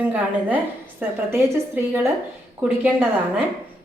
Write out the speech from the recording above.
ഡ്രിങ്കാണിത്. പ്രത്യേകിച്ച് സ്ത്രീകൾ കുടിക്കേണ്ടതാണ്.